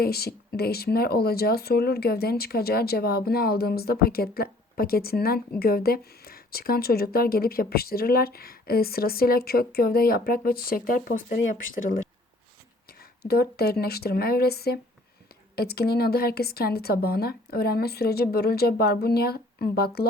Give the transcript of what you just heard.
Değişimler olacağı sorulur. Gövdenin çıkacağı cevabını aldığımızda paketinden gövde çıkan çocuklar gelip yapıştırırlar. Sırasıyla kök, gövde, yaprak ve çiçekler postere yapıştırılır. 4. Derinleştirme evresi. Etkinliğin adı herkes kendi tabağına. Öğrenme süreci börülce, barbunya, bakla.